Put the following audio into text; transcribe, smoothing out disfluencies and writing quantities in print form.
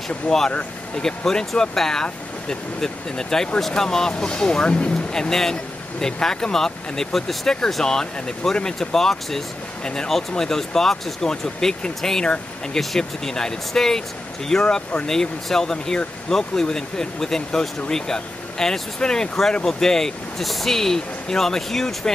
Of water. They get put into a bath, and the diapers come off before, and then they pack them up and they put the stickers on and they put them into boxes, and then ultimately those boxes go into a big container and get shipped to the United States, to Europe, or they even sell them here locally within Costa Rica. And it's just been an incredible day to see. You know, I'm a huge fan.